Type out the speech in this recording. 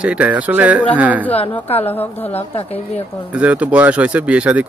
সেটাই আসলে। বুড়া হোক, জোয়ান হোক, কালো হোক, ধলা হোক, তাকেই বিয়ে করবো। যেহেতু বয়স হয়েছে, বিয়ে শাদী।